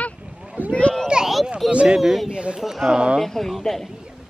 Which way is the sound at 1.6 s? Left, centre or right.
Centre.